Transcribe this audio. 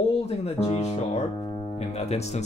Holding the G sharp, in that instance.